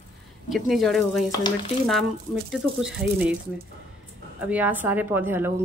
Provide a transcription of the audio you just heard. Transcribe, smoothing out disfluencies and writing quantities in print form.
कितनी जड़ें हो गई इसमें, मिट्टी तो कुछ है ही नहीं इसमें। अभी आज सारे पौधे अलग होंगे।